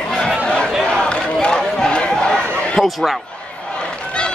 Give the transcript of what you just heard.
Post route.